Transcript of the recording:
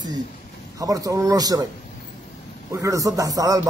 Siiyey Habar Jeclo loo shiray, wuxuu yihi saddex sacdaal.